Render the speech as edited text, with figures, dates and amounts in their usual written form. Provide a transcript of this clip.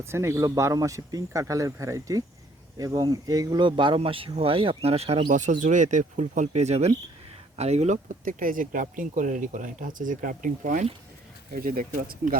পাচ্ছেন এগুলো 12 মাসি পিঙ্ক কাঁঠালের ভ্যারাইটি এবং এইগুলো 12 মাসি হওয়ায় আপনারা সারা বছর জুড়ে এতে ফুল ফল পেয়ে যাবেন। আর এগুলো প্রত্যেকটা এই যে গ্রাফটিং করে রেডি করা, এটা হচ্ছে যে গ্রাফটিং পয়েন্ট, এই যে দেখতে পাচ্ছেন।